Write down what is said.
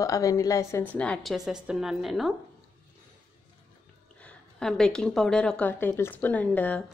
ఆ vanilla ఎసెన్స్ని add చేసేస్తున్నాను నేను. బేకింగ్ పౌడర్ ఒక table spoon and.